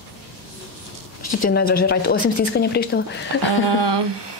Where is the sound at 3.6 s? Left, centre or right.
Right.